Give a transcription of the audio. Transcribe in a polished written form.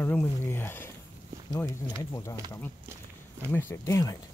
Room with the noise and the headphones on or something. I missed it. Damn it.